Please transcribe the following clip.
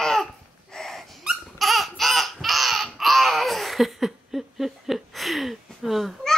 Oh.